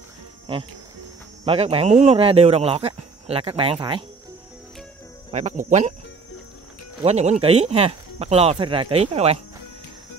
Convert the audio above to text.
Mà các bạn muốn nó ra đều đồng loạt á, là các bạn phải bắt buộc quánh, quánh thì quánh kỹ ha, bắt lo phải ra kỹ các bạn.